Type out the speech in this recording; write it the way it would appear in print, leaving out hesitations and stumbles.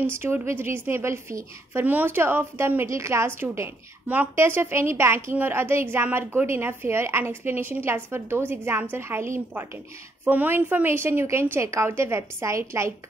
Institute with reasonable fee for most of the middle class student. Mock test of any banking or other exam are good enough here, and explanation class for those exams are highly important. For more information, you can check out the website like.